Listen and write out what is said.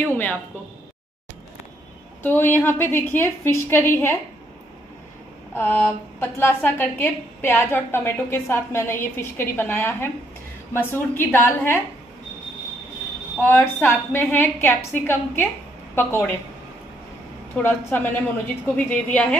हूँ मैं आपको। तो यहाँ पे देखिए फिश करी है, पतला सा करके प्याज और टमाटो के साथ मैंने ये फिश करी बनाया है। मसूर की दाल है और साथ में है कैप्सिकम के पकौड़े। थोड़ा सा मैंने मनोजीत को भी दे दिया है।